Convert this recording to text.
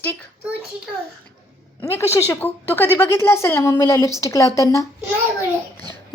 Stick. तू शिकव. मी कशी शिकू? तू कधी बघितलं असेल ना मम्मीला लिपस्टिक लावताना? नाही बोलत.